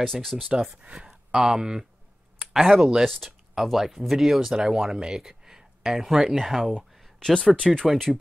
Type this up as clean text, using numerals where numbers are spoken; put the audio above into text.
Some stuff. I have a list of like videos that I want to make, and right now, just for 222.